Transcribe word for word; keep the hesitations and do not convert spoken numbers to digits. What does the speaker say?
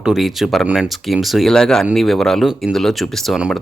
To reach, permanent schemes, ఇలాగ అన్ని వివరాలు ఇందులో చూపిస్తూ అనమాట.